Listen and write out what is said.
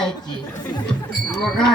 मग काय?